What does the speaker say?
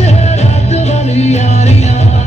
है रात वाली यारियां।